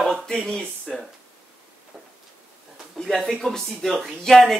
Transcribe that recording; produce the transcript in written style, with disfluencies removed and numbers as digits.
Au tennis. Il a fait comme si de rien.